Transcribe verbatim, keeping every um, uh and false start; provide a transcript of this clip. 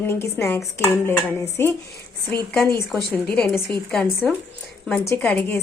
ఈవినింగ్కి స్నాక్స్కి ఏం లేవనేసి sweet corn తీసుకొచ్చింది. రెండు స్వీట్ కార్న్స్ మంచిగా కడిగేసి.